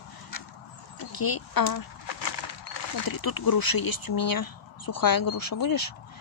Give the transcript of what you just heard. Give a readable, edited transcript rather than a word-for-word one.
Окей, смотри, тут груша есть у меня. Сухая груша. Будешь?